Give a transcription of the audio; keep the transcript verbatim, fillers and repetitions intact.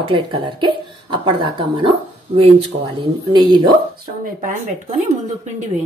Chocolate కలర్కి అప్పటిదాకా మనం వేయించుకోవాలి నెయ్యిలో. స్టవ్ మీద ప్యాన్ పెట్టుకొని ముందు పిండి వేయించుకోవాలి.